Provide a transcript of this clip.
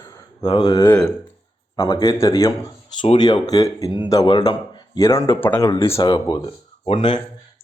அதாவது நமக்கே தெரியும், சூர்யாவுக்கு இந்த வருடம் 2 படங்கள் ரிலீஸ் ஆக போகுது. ஒன்று